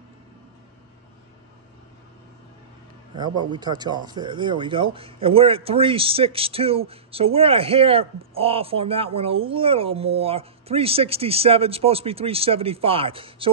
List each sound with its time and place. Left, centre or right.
3.2 s speech: centre